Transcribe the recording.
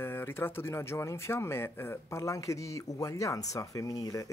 Ritratto di una giovane in fiamme parla anche di uguaglianza femminile.